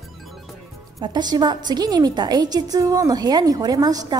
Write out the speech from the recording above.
私は次に見た H2O の部屋に惚れました。